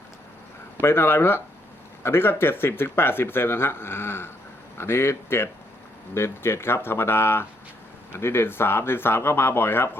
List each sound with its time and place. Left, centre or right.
0.8 s speech: left